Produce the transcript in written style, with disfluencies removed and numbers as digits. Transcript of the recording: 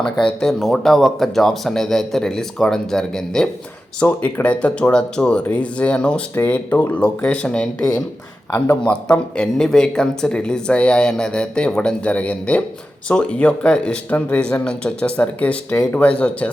మనకైతే 101 జాబ్స్ అనేది అయితే రిలీజ్ కావడం జరిగింది. సో ఇక్కడైతే చూడొచ్చు, రీజియను, స్టేటు, లొకేషన్ ఏంటి అండ్ మొత్తం ఎన్ని వేకెన్సీ రిలీజ్ అయ్యాయి అనేది అయితే ఇవ్వడం జరిగింది. సో ఈ యొక్క ఈస్టర్న్ రీజియన్ నుంచి వచ్చేసరికి స్టేట్ వైజ్.